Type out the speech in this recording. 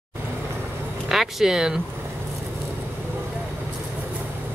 Action.